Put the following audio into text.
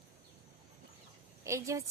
এই যে হচ্ছে।